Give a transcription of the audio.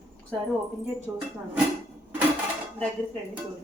ఒకసారి ఓపెన్ చేసి చూస్తున్నాను, దగ్గరికి రండి చూడండి.